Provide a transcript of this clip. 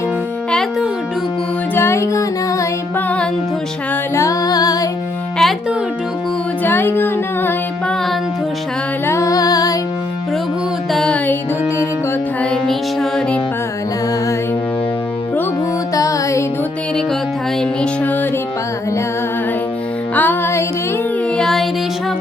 এতটুকু জায়গা নাই পান্থশালায়, এতটুকু জায়গা নাই পান্থশালায়। প্রভু তাই দূতের কথায় মিশরে পালায়, প্রভু তাই দূতের কথায় মিশরে পালায়। আয় রে আয় রে সব।